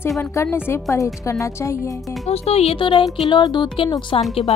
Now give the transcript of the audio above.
Seven करने से परहेज करना चाहिए। दोस्तों, ये तो रहे केला और दूध के नुकसान के बारे।